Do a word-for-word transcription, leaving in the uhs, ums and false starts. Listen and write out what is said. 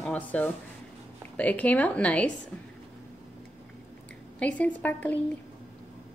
Also. But it came out nice. Nice and sparkly.